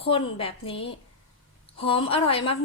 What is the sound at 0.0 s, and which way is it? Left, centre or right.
A woman's voice, centre.